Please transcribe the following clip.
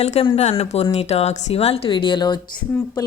Welcome to Annapurni talks. ఇవాళ వీడియోలో simple.